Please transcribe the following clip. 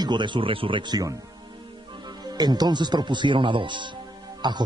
De su resurrección. Entonces propusieron a dos, a